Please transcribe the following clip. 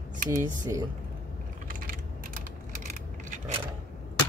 黐線。